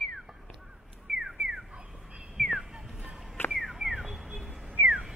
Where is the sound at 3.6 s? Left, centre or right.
Centre.